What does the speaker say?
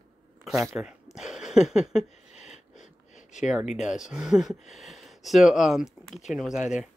Cracker. She already does. So, get your nose out of there.